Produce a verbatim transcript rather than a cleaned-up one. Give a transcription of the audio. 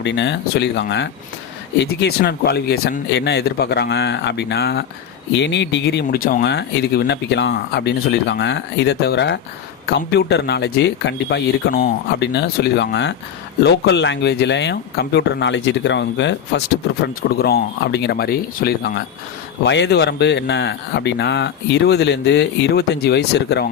அப்படின்னு சொல்லியிருக்காங்க. Educational qualification என்ன எதிர்பார்க்குறாங்க அப்படின்னா, எனி டிகிரி முடித்தவங்க இதுக்கு விண்ணப்பிக்கலாம் அப்படின்னு சொல்லியிருக்காங்க. இதை தவிர கம்ப்யூட்டர் நாலேஜ் கண்டிப்பாக இருக்கணும் அப்படின்னு சொல்லியிருக்காங்க. லோக்கல் லாங்குவேஜ்லேயும் கம்ப்யூட்டர் நாலேஜ் இருக்கிறவங்க ஃபஸ்ட்டு ப்ரிஃபரன்ஸ் கொடுக்குறோம் அப்படிங்கிற மாதிரி சொல்லியிருக்காங்க. வயது வரம்பு என்ன அப்படின்னா, இருபதுலேருந்து இருபத்தஞ்சி வயசு இருக்கிறவங்க.